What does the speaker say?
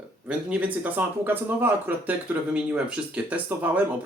Więc mniej więcej ta sama półka cenowa, akurat te, które wymieniłem, wszystkie testowałem.